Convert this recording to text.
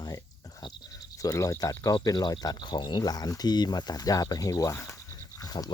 นะครับ ส่วนรอยตัดก็เป็นรอยตัดของหลานที่มาตัดหญ้าไปให้วัว นะครับ